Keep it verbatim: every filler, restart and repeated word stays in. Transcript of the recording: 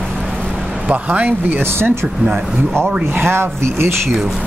Behind the eccentric nut, you already have the issue.